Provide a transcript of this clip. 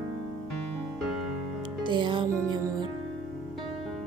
Te amo, mi amor.